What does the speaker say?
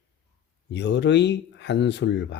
열의 한술박.